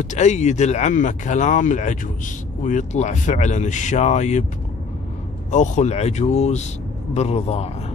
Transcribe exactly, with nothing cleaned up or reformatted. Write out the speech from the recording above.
تأيد العمة كلام العجوز، ويطلع فعلا الشايب أخو العجوز بالرضاعة.